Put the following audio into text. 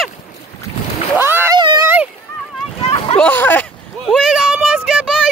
Ay, ay, ay. We almost get by.